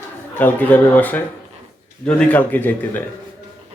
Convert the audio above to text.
কালকে যাবে বাসায়, যদি কালকে যাইতে দেয়।